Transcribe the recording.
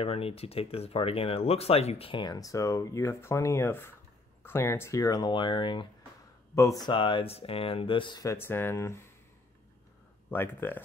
Ever need to take this apart again, it looks like you can. So you have plenty of clearance here on the wiring, both sides, and this fits in like this.